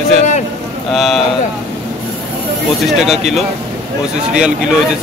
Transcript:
25 টাকা kilo, 25 Real kilo হয়েছে।